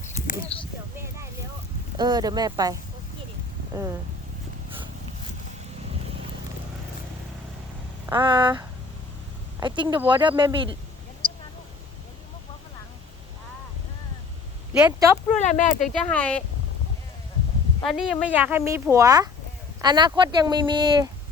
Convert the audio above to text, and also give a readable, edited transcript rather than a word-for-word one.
เดี๋ยวแม่ได้แล้ว เออ เดี๋ยวแม่ไป โอเค เออ I think the water maybe อย่าลืมนะลูกอย่าลืมมะพร้าวฝรั่ง เรียนจบรู้แหละแม่ถึงจะให้ ตอนนี้ยังไม่อยากให้มีผัว อนาคตยังไม่มี